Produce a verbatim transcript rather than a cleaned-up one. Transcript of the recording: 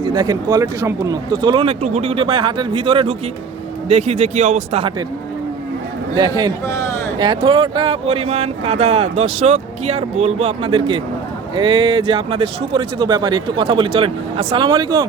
যে দেখেন কোয়ালিটি সম্পূর্ণ। তো চলুন একটু গুটি গুটি পায়ে হাটের ভিতরে ঢুকি, দেখি যে কি অবস্থা হাটের। দেখেন এতটা পরিমাণ কাদা দর্শক, কি আর বলবো আপনাদেরকে। এই যে আপনাদের সুপরিচিত ব্যাপারে একটু কথা বলি, চলেন। আসসালামু আলাইকুম।